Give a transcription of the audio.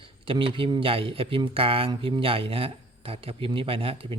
จะมีพิมพ์ใหญ่พิมพ์กลางพิมพ์ใหญ่นะฮะถัดจากพิมพ์นี้ไปนะฮะจะเป็น